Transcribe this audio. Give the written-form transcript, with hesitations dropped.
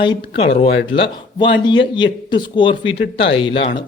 White കളറുമായിട്ടുള്ള വലിയ 8 square feet ടൈലാണ്.